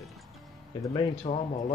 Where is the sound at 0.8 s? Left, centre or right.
Centre.